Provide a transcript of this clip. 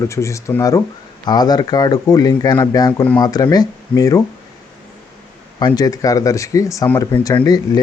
సూచిస్తున్నారు. ఆధార్ కార్డుకు లింక్ అయిన బ్యాంకును మాత్రమే మీరు పంచాయతీ కార్యదర్శికి సమర్పించండి.